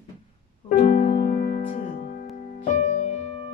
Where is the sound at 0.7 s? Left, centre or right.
Left.